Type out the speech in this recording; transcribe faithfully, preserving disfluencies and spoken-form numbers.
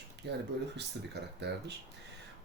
Yani böyle hırslı bir karakterdir.